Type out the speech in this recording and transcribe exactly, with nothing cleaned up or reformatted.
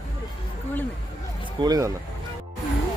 സ്കൂളിൽ നിന്ന്. സ്കൂളിൽ നിന്ന് വന്ന.